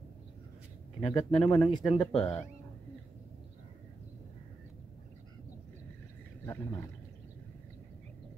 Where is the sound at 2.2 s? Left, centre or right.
Centre.